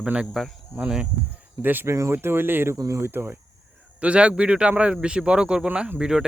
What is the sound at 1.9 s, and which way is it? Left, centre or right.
Speech, right.